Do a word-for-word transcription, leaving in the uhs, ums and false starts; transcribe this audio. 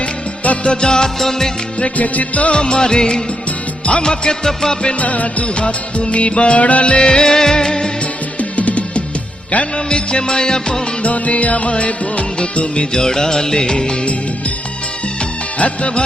কত যতনে রেখেছি তোমারে, আমাকে তো পাবে না দুহাত তুমি বাড়ালে। কেন মিছে মায়া বন্ধনে আমায় বন্ধু তুমি জড়ালে? এত।